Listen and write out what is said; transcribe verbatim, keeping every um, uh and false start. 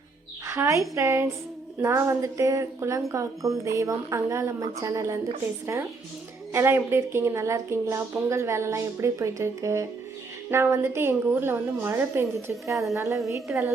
Hi friends, நான் வந்துட்டு குலங்காக்கும் தெய்வம் அங்காளம்மன் சேனல்லேருந்து பேசுகிறேன். எல்லாம் எப்படி இருக்கீங்க? நல்லா இருக்கீங்களா? பொங்கல் வேலைலாம் எப்படி போயிட்டுருக்கு? நான் வந்துட்டு எங்கள் ஊரில் வந்து மழை பெஞ்சிட்ருக்கு. அதனால் வீட்டு வேலை.